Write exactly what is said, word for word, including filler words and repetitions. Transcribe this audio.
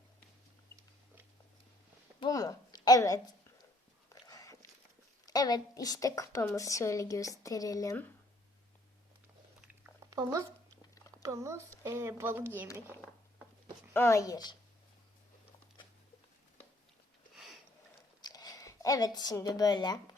Bu mu? Evet. Evet, işte kupamız, şöyle gösterelim. Kupamız, kupamız e, balık yemi. Hayır. Evet, şimdi böyle.